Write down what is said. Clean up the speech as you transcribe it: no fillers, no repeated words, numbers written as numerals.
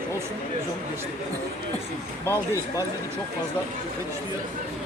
Olsun, biz onu destekliyoruz. Bal değil, bal ligi çok fazla külfet istiyor.